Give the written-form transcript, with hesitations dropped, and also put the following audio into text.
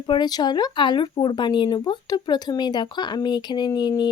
পরে চলো আলুর পুর বানিয়ে নেবো। তো প্রথমেই দেখো আমি এখানে নিয়ে।